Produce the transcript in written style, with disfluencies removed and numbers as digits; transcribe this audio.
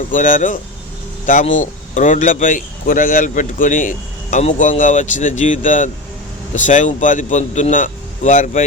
కోరారు. తాము రోడ్లపై కూరగాయలు పెట్టుకొని అమ్ముకోగా వచ్చిన జీవిత స్వయం ఉపాధి పొందుతున్న వారిపై.